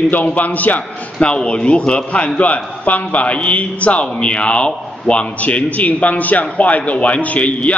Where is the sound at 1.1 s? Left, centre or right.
Left.